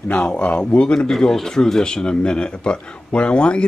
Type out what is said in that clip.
Now, we're going to be going through this in a minute, but what I want you